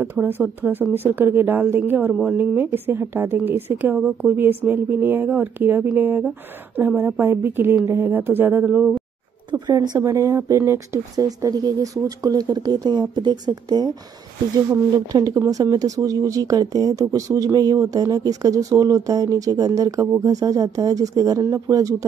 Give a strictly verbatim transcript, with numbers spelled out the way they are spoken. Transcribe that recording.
थोड़ा सा थोड़ा सा मिश्र करके डाल देंगे और मॉर्निंग में इसे हटा देंगे। इससे क्या होगा, कोई भी स्मेल भी नहीं आएगा और कीड़ा भी नहीं आएगा और हमारा पाइप भी क्लीन रहेगा। तो ज़्यादातर लोग तो फ्रेंड्स हमारे यहाँ पे नेक्स्ट टिप्स है इस तरीके के शूज को लेकर के। तो यहाँ पे देख सकते हैं कि जो हम लोग ठंड के मौसम में तो शूज़ यूज ही करते हैं, तो कुछ शूज में ये होता है ना कि इसका जो सोल होता है नीचे का अंदर का वो घसा जाता है, जिसके कारण ना पूरा जूता।